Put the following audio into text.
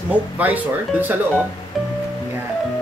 Smoke visor dun sa loob. Yan.